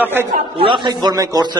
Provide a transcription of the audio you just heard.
Ուրախ եք, որ մենք կորցրել։